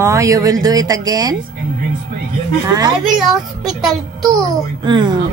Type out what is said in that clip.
Oh, you will do it again? I will hospital too.